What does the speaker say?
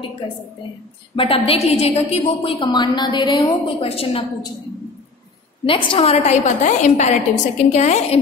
टिक कर सकते हैं, बट आप देख लीजिएगा कि वो कोई कमांड ना दे रहे हो, कोई क्वेश्चन ना पूछ रहे हो। नेक्स्ट हमारा टाइप आता है इम्पेरेटिव। सेकंड क्या है?